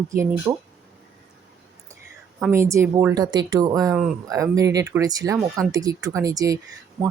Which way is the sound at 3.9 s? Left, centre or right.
Centre.